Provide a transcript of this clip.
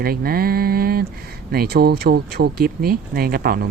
อะไรอีกนะ ไหนโชว์โชว์โชว์กิฟต์นี้ในกระเป๋าหนู